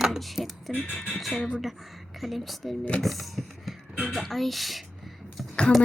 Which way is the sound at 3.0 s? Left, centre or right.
Centre.